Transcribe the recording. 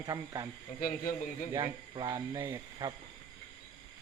ทำการ เทืองเทืองเบิ่งเทือง ย่างปลาเนตรครับ